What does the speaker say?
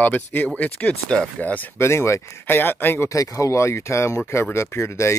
It's good stuff, guys. But anyway, hey, I ain't gonna take a whole lot of your time. We're covered up here today.